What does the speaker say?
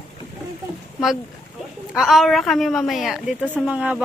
Mag-aura kami mamaya dito sa mga.